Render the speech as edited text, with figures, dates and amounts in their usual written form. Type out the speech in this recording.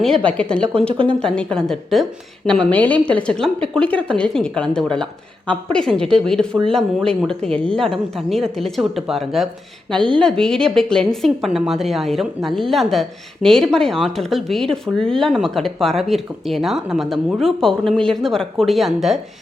தண்ணியில் பக்கெட் தண்ணியில் கொஞ்சம் கொஞ்சம் தண்ணி கலந்துட்டு நம்ம மேலேயும் தெளிச்சுக்கலாம். இப்படி குளிக்கிற தண்ணியில நீங்கள் கலந்து விடலாம். அப்படி செஞ்சுட்டு வீடு ஃபுல்லாக மூளை முடுக்கு எல்லா இடமும் தண்ணீரை தெளித்து விட்டு பாருங்கள். நல்ல வீடே அப்படியே கிளென்சிங் பண்ண மாதிரி ஆயிரும். நல்ல அந்த நேர்மறை ஆற்றல்கள் வீடு ஃபுல்லாக நமக்கு அப்படியே பரவி இருக்கும். ஏன்னா நம்ம அந்த முழு பௌர்ணமியிலிருந்து வரக்கூடிய அந்த